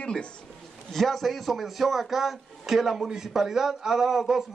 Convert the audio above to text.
Ya se hizo mención acá que la municipalidad ha dado dos.